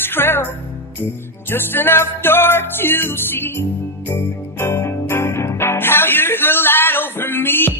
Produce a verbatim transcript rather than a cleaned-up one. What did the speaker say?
Crown, just enough dark to see how you're the light over me.